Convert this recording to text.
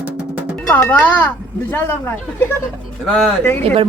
বাবা বিশাল দাম। এবার।